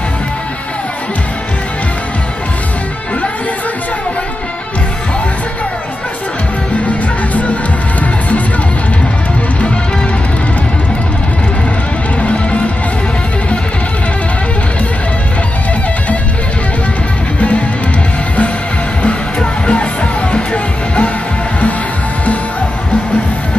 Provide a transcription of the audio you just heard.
Ladies and gentlemen, boys and girls, Mr. Maximus, let's go! God bless all of you.